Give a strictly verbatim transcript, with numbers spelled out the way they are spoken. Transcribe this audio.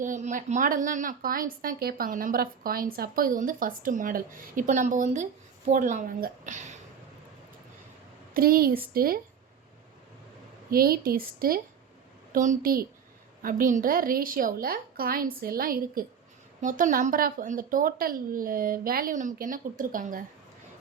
மாடல்னால் என்ன? காயின்ஸ் தான் கேட்பாங்க, number of coins. அப்போ இது வந்து ஃபஸ்ட்டு மாடல். இப்போ நம்ம வந்து போடலாம் வாங்க. Three is to eight is to twenty அப்படின்ற ரேஷியோவில் காயின்ஸ் எல்லாம் இருக்குது. மொத்தம் நம்பர் ஆஃப் அந்த டோட்டல் வேல்யூ நமக்கு என்ன கொடுத்துருக்காங்க?